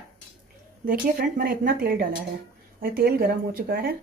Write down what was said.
देखिए फ्रेंड, मैंने इतना तेल डाला है और तेल गर्म हो चुका है।